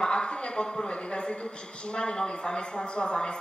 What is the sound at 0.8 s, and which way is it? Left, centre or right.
A man's voice, left.